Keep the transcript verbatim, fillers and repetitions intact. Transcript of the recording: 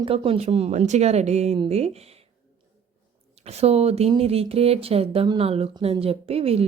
ఇంకా కొంచెం మంచిగా రెడీ అయింది. సో దీన్ని రీక్రియేట్ చేద్దాం నా లుక్ని అని చెప్పి వీళ్ళు.